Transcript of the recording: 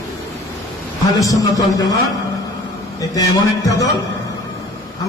আহলে সুন্নাত ওয়াল জামাত এটা এমন একটা দল।